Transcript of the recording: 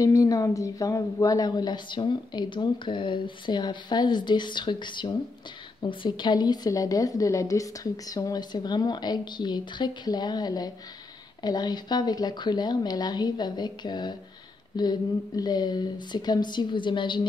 Féminin divin voit la relation et donc c'est la phase destruction. Donc c'est Kali, c'est la déesse de la destruction et c'est vraiment elle qui est très claire. Elle arrive pas avec la colère, mais elle arrive avec c'est comme si vous imaginez.